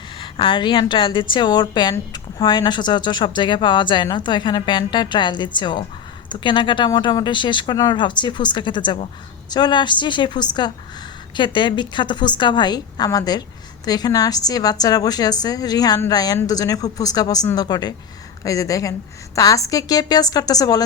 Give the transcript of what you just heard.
আর Rihan trial দিচ্ছে, ওর pant হয় না সচরাচর সব জায়গায় পাওয়া যায় না, তো এখানে প্যান্টটাই ট্রায়াল দিচ্ছে ও। তো কেনাকাটা মোটামুটি শেষ করে আমরা ভাবছি ফুচকা খেতে যাব। চলে আসছি সেই ফুচকা খেতে, বিখ্যাত ফুচকা ভাই আমাদের। তো এখানে আসছি, বাচ্চারা বসে আছে, রিহান রায়ান দুজনে খুব ফুচকা পছন্দ করে। ওই যে দেখেন। তো আজকে কে পেঁয়াজ কাটতেছে বলেন?